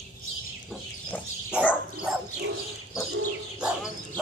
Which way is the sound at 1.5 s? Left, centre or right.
Centre.